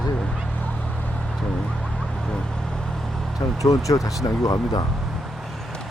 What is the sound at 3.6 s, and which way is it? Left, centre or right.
Speech, left.